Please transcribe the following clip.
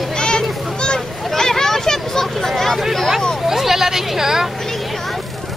Är det här man köper socker? Ställa dig i kö.